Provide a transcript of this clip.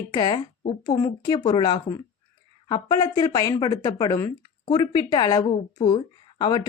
உப்பு முக்கிய பொருளாகும். அப்பளத்தில் பயன்படுத்தப்படும் குறிப்பிட்ட அளவு உப்பு அவற்றை.